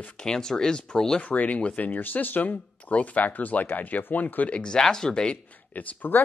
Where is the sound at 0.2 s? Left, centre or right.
Centre.